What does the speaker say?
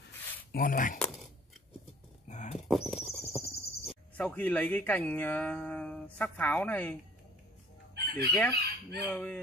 Ngon lành. Đấy. Sau khi lấy cái cành sắc pháo này để ghép, nhưng mà.